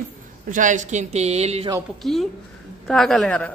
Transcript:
Já esquentei ele já um pouquinho, tá, galera?